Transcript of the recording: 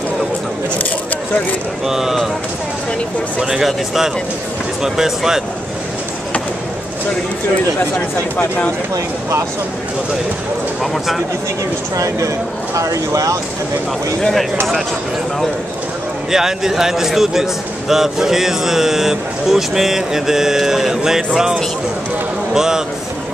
When I got this title, it's my best fight. Sergey, you feel you're the best 175 pounder? Playing possum? One more time. Did you think he was trying to tire you out and then wait? Yeah, I understood this, that he's pushed me in the late rounds, but